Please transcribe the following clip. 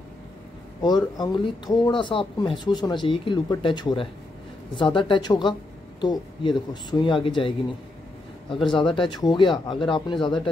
और उंगली थोड़ा सा आपको महसूस होना चाहिए कि लूपर टच हो रहा है। ज़्यादा टच होगा तो ये देखो सुई आगे जाएगी नहीं। अगर ज़्यादा टच हो गया, अगर आपने ज़्यादा टच